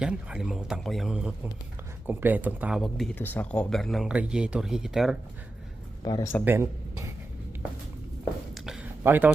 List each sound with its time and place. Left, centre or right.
0.0 s speech: centre
6.0 s speech: centre
6.4 s speech: centre
8.5 s a sound: centre